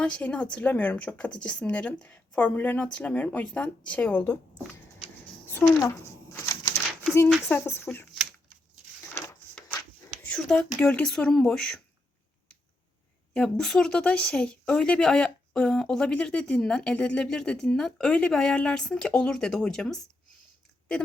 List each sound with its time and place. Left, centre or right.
0.0 s speech: centre
5.6 s speech: left
6.3 s a sound: left
7.5 s speech: left
9.6 s a sound: left
10.2 s speech: centre
13.3 s speech: centre